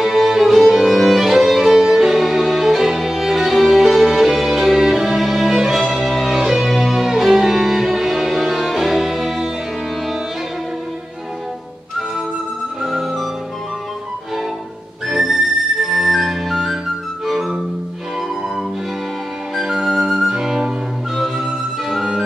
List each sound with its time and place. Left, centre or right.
0.0 s music: centre
12.8 s flute: centre
15.0 s music: centre
15.8 s flute: centre
17.3 s music: centre
19.5 s music: centre